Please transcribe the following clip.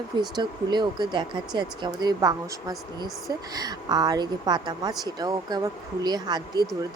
ফ্রিজটা খুলে ওকে দেখাচ্ছি আজকে আমাদের এই বাঙস মাছ নিয়ে এসছে, আর এই যে পাতা মাছ, সেটাও ওকে আবার খুলে হাত দিয়ে ধরে।